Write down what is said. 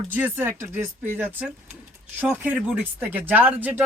গর্জিয়াসের একটা ড্রেস পেয়ে যাচ্ছেন শখের বুটিক্স থেকে, যার যেটা।